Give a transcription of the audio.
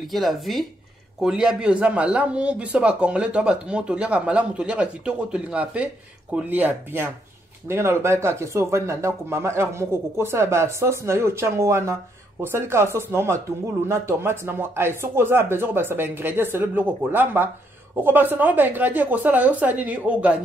La vie, kolia bio eza malamu. Biso Bacongolais toya bato moko toliaka malamu, toliaka kitoko, tolingaka mpe kolia bien. Ndenge nalobaki kaka, so ovandi na ndako, mama, heure moko okokosala basauce na yo, otyango wana, osali kaka sauce na yo, matungulu na tomate na mwa ail. Soki oza na besoin kobakisa baingrédient selo biloko kolamba, okobakisa na yo baingrédient, ekosala yo osala nini, oganye.